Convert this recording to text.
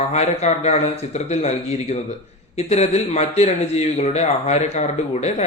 ആഹാര കാർഡാണ് ചിത്രത്തിൽ നൽകിയിരിക്കുന്നത്. ഇത്തരത്തിൽ മറ്റ് രണ്ട് ജീവികളുടെ ആഹാര കാർഡ് കൂടെ.